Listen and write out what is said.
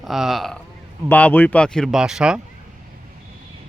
বাবুই পাখির বাসা।